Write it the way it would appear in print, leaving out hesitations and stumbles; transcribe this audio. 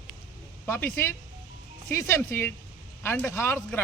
Poppy seed, sesame seed and horse gram.